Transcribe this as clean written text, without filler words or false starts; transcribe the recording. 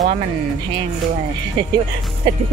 ว่ามันแห้งด้วย